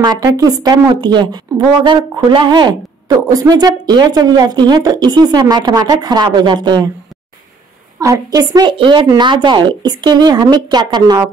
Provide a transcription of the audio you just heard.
टमाटर की स्टेम होती है वो अगर खुला है तो उसमें जब एयर चली जाती है तो इसी से हमारे टमाटर खराब हो जाते हैं। और इसमें एयर ना जाए इसके लिए हमें क्या करना होगा।